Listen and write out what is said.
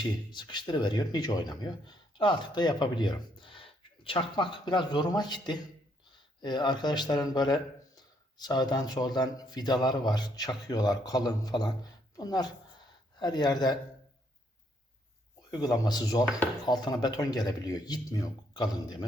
Sıkıştırıveriyorum. Hiç oynamıyor. Rahatlıkla yapabiliyorum. Çakmak biraz zoruma gitti. Arkadaşların böyle sağdan soldan vidaları var. Çakıyorlar kalın falan. Bunlar her yerde uygulaması zor. Altına beton gelebiliyor. Gitmiyor kalın demir.